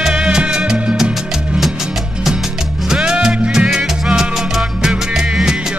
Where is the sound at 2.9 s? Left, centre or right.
Centre.